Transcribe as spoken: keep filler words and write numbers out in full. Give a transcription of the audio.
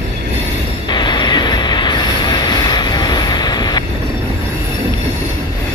(no speech)